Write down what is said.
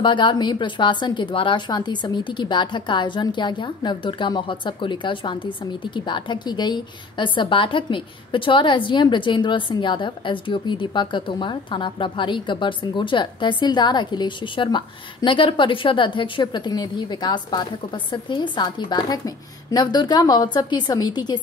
सभागार में प्रशासन के द्वारा शांति समिति की बैठक का आयोजन किया गया। नवदुर्गा महोत्सव को लेकर शांति समिति की बैठक की गई। इस बैठक में पिछौर एसडीएम ब्रजेंद्र सिंह यादव, एसडीओपी दीपक तोमर, थाना प्रभारी गब्बर सिंह गुर्जर, तहसीलदार अखिलेश शर्मा, नगर परिषद अध्यक्ष प्रतिनिधि विकास पाठक उपस्थित थे। साथ ही बैठक में नवदुर्गा महोत्सव की समिति के